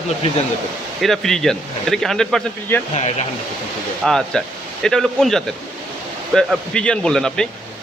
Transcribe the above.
আপনার ফ্রিজিয়ান জাতের। এটা ফ্রিজিয়ান। এটা কি 100% ফ্রিজিয়ান? হ্যাঁ, এটা 100% ফ্রিজিয়ান। আচ্ছা, এটা হলো কোন জাতের ফ্রিজিয়ান বললেন আপনি?